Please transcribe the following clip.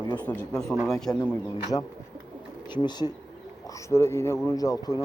Gösterecekler. Sonra ben kendim uygulayacağım. Kimisi kuşlara iğne vurunca altı.